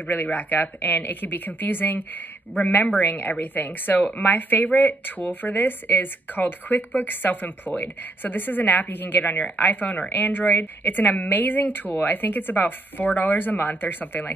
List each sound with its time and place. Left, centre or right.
0.1 s speech: left